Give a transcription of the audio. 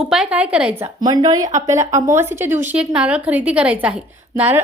उपाय काय करायचा मंडळी, आपल्याला अमावस्येच्या दिवशी एक नारळ खरेदी करायचा आहे. नारळ.